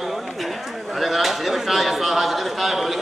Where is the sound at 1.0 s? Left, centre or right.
Centre.